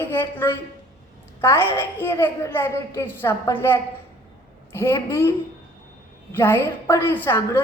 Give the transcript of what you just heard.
घेत नाही. काय इरेग्युलॅरिटीज सापडल्यात हे मी जाहीरपणे सांगणं.